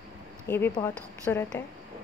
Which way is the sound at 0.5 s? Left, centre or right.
Centre.